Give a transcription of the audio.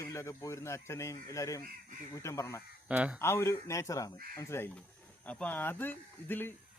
ൊക്കെ പോയിരുന്ന അച്ഛനെയും എല്ലാരെയും കുറ്റം പറഞ്ഞ ആ ഒരു നേച്ചറാണ്, മനസ്സിലായില്ലേ? അപ്പൊ അത് ഇതില്.